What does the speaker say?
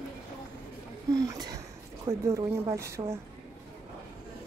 Вот. Такое бюро небольшое.